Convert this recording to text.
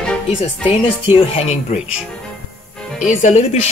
It's a stainless steel hanging bridge. It's a little bit